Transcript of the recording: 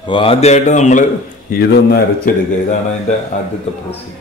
അപ്പോൾ ആദ്യമായിട്ട് നമ്മൾ ഇതൊന്ന് അരച്ചെടുക്കുക. ഇതാണ് അതിന്റെ ആദ്യത്തെ പ്രോസസ്സ്.